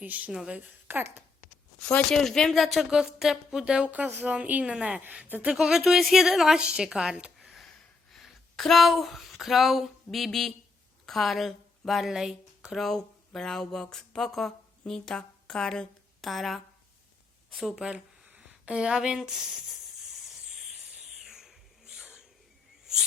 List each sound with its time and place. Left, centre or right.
0.0 s speech: right
0.3 s a woman's voice: centre
0.6 s a woman's voice: right
1.8 s a woman's voice: centre
4.0 s a woman's voice: right
5.5 s a woman's voice: centre
7.3 s a sound: centre
11.0 s speech: centre
12.8 s speech: centre
17.7 s a sound: centre